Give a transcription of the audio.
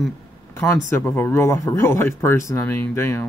concept of a real life person. I mean, damn.